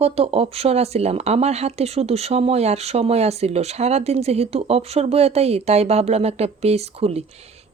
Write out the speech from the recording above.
কত অবসর আছিলাম, আমার হাতে শুধু সময় আর সময় আছিল। সারাদিন যেহেতু অবসর বয়ে তাই ভাবলাম একটা পেজ খুলি।